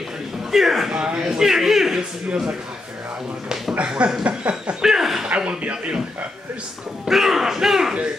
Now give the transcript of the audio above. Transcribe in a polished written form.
Yeah. I was like, I want to go. I want to be out, you know.